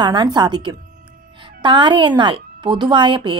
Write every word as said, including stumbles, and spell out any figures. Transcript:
കാണാൻ സാധിക്കും. താര എന്നാൽ പൊതുവായ പേര്.